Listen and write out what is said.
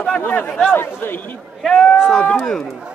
Porra, velho, sai tudo aí. Sabrina.